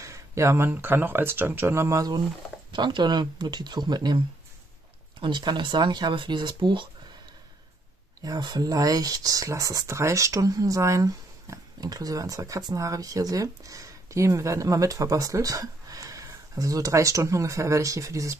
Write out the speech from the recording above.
Ja, man kann auch als Junk Journaler mal so ein Junk Journal Notizbuch mitnehmen. Und ich kann euch sagen, ich habe für dieses Buch, ja, vielleicht lass es 3 Stunden sein, ja, inklusive ein, zwei Katzenhaare, wie ich hier sehe. Die werden immer mit verbastelt. Also so 3 Stunden ungefähr werde ich hier für dieses